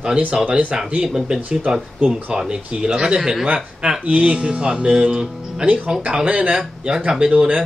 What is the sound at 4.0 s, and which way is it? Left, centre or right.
Speech, right.